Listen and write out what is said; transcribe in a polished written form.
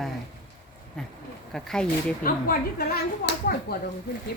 าทนะก็ไข่อยู่เด้อพี่น้อง เอากวาดที่ตารางก็บอกกวาดกวาดเอาเพิ่นเก็บ